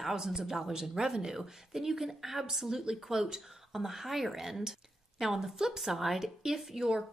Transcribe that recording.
Thousands of dollars in revenue, then you can absolutely quote on the higher end. Now, on the flip side, if your